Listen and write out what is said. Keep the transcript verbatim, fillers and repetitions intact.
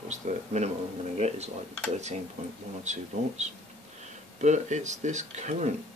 Of course, the minimum I'm going to get is like thirteen point one or two volts, but it's this current.